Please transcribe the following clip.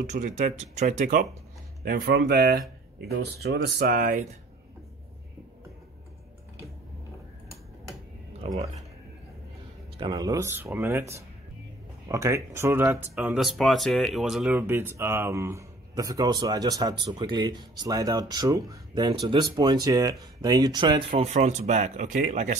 To the thread take up. Then from there, it goes through the side. Oh boy, it's kind of loose. 1 minute. Okay, through that on this part here, it was a little bit difficult, so I just had to quickly slide out through. Then to this point here, then you thread from front to back. Okay, like I